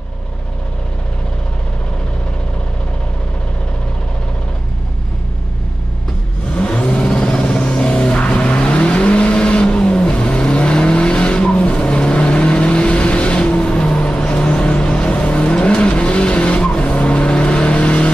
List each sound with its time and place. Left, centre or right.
6.5 s vehicle: left